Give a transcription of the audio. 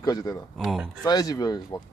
까지 되나? 어. 사이즈별 막.